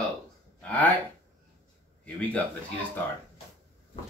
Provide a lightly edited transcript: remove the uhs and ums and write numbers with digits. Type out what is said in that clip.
All right, here we go. Let's get it started.